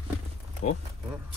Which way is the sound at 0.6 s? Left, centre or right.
Left.